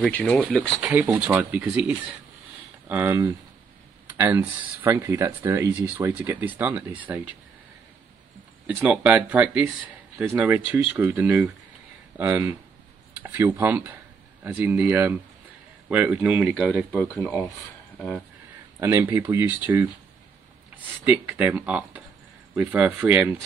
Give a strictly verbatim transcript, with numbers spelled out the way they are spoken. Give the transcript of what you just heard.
Original, it looks cable tied because it is. Um, and frankly, that's the easiest way to get this done at this stage. It's not bad practice. There's nowhere to screw the new um, fuel pump, as in the um, where it would normally go, they've broken off. Uh, and then people used to stick them up with uh, three M.